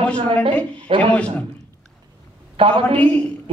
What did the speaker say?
Emotional అంటే emotional కాబట్టి.